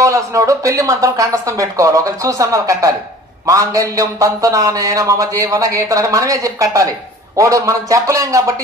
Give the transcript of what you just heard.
పెళ్లి మంత్రం కంఠస్థం పెట్టుకోవాలి. ఒకరు చూసి అన్నది కట్టాలి. మాంగళ్యం తంతునానేన మమ జీవన హేతున అని మనమే చెప్పి కట్టాలి. వాడు మనం చెప్పలేం కాబట్టి.